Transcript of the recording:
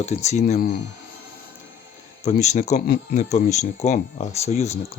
Потенційним помічником, ну, не помічником, а союзником.